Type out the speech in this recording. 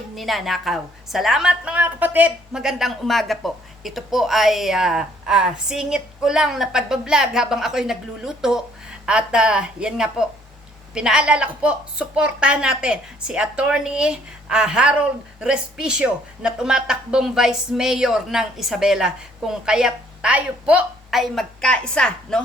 Ninanakaw. Salamat, mga kapatid. Magandang umaga po. Ito po ay singit ko lang na pagbablog habang ako'y nagluluto. At yan nga po, pinaalala ko po, suportahan natin si Attorney Harold Respicio na tumatakbong Vice Mayor ng Isabela. Kung kaya tayo po ay magkaisa, no?